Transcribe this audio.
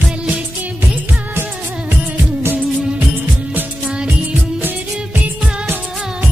पलकें बिता दूं, सारी उम्र बिता।